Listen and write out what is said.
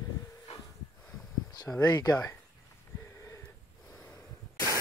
So there you go.